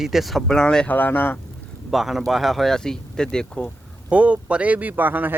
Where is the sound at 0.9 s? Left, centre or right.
Left.